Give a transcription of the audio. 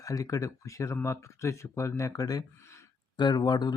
अलीकडे उशिरा मातृत्व शिकवण्याकडे कल वाढू.